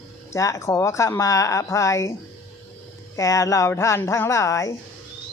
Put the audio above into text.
จะขอขมาอภัย แก่เหล่าท่านทั้งหลาย